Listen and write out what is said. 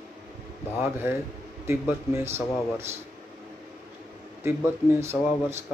भाग है तिब्बत में 1.25 वर्ष। तिब्बत में 1.25 वर्ष का।